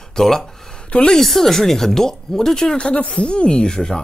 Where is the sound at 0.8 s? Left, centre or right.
Left.